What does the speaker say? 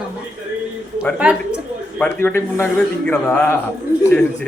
பருத்தி கொட்டை புண்ணாக்கு தான் திங்கிறதா? சரி சரி.